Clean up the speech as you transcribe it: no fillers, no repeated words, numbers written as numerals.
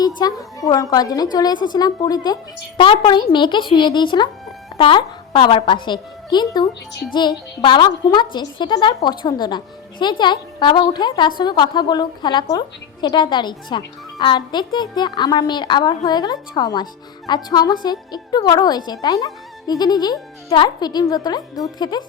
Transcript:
ইচ্ছা পূরণ করার জন্য চলে এসেছিলাম পুরীতে। তারপরেই মেয়েকে শুইয়ে দিয়েছিলাম তার বাবার পাশে, কিন্তু যে বাবা ঘুমাচ্ছে সেটা তার পছন্দ না। সে চায় বাবা উঠে তার সঙ্গে কথা বলুক, খেলা করুক, সেটা তার ইচ্ছা। আর দেখতে দেখতে আমার মেয়ের আবার হয়ে গেল 6 মাস। আর 6 মাসে একটু বড় হয়েছে, তাই না? নিজে নিজেই তার ফিটিং বোতলে দুধ খেতে।